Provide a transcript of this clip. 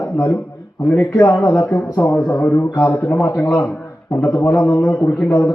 എന്നാലും അങ്ങനെയൊക്കെയാണ്. അതൊക്കെ ഒരു കാലത്തിന്റെ മാറ്റങ്ങളാണ്. പണ്ടത്തെ പോലെ അന്നന്ന് കുറുക്കിണ്ടാകുന്ന.